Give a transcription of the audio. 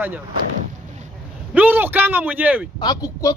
Nuru Okanga mwenyewe.